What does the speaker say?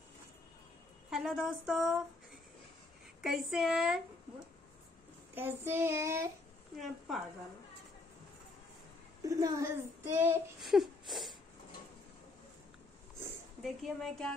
Hello दोस्तों, कैसे हैं? कैसे हैं? मैं पागल। नमस्ते। देखिए मैं क्या।